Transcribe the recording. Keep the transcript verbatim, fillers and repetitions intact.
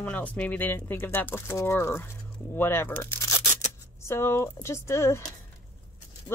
Else, maybe they didn't think of that before or whatever. So just a